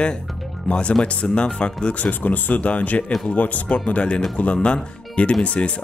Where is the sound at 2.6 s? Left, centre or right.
Left.